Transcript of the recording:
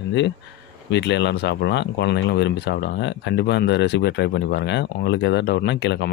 செஞ்சு வீட்டில் எல்லோரும் சாப்பிட்லாம். குழந்தைங்களும் விரும்பி சாப்பிடுவாங்க. கண்டிப்பாக இந்த ரெசிபியை ட்ரை பண்ணி பாருங்கள். உங்களுக்கு ஏதாவது டவுட்னா கீழே கமெண்ட்.